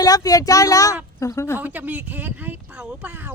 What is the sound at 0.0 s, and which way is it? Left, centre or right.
Speech, centre.